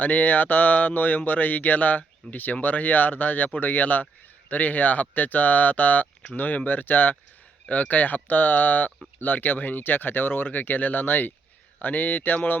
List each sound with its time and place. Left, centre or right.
0.0 s speech: left